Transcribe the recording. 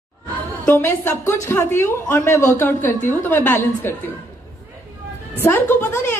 तो मैं सब कुछ खाती हूँ और मैं वर्कआउट करती हूँ, तो मैं बैलेंस करती हूँ। सर को पता नहीं।